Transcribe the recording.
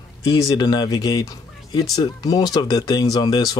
Easy to navigate. It's most of the things on this